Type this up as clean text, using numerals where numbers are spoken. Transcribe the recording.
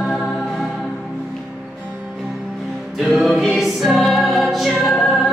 Though he's such a